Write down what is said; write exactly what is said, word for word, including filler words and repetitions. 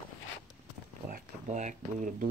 Black to black, blue to blue.